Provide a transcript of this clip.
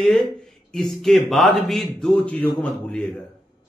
इसके बाद भी दो चीजों को मत भूलिएगा।